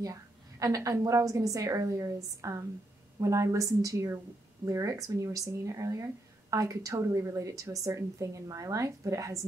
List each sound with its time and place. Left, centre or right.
0.0 s a woman's voice: right